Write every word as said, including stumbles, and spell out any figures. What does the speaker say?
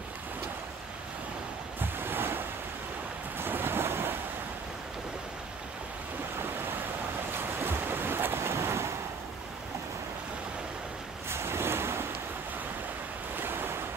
(no speech)